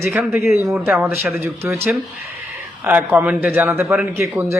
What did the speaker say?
যেখান থেকে এই মুহূর্তে আমাদের সাথে যুক্ত হয়েছেন কমেন্টে জানাতে পারেন কে কোন জায়গায়।